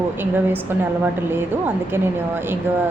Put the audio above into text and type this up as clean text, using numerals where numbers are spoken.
ఇంగ వేసుకునే అలవాటు లేదు, అందుకే నేను ఇంగ.